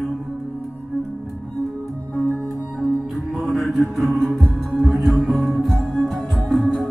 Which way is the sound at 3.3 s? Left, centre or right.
Centre.